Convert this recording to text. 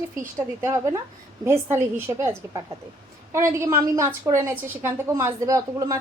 ফিশটা দিতে হবে না, ভেজ থালি হিসেবে আজকে পাঠাতে, কারণ এদিকে মামি মাছ করে এনেছে, সেখান থেকেও মাছ দেবে, অতগুলো মাছ।